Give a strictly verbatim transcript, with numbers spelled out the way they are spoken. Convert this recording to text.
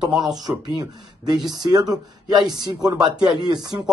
Tomar o nosso chopinho desde cedo. E aí sim, quando bater ali cinco